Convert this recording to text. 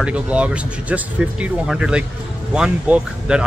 Article blog or something, just 50 to 100, like one book that.